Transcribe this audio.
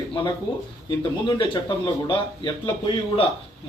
మనకు ఇంత ముందుండే చట్టంలో కూడా ఎట్లా పోయి కూడా.